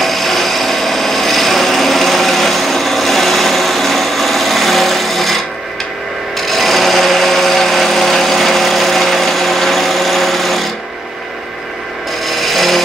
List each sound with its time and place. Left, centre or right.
0.0 s wood: centre
6.3 s tools: centre
12.3 s rub: centre